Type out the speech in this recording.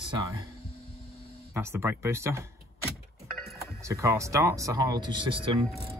So that's the brake booster. So car starts, the high voltage system.